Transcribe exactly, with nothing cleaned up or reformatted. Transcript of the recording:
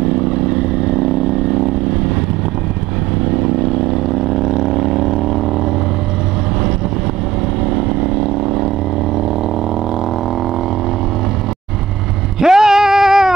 Yeah!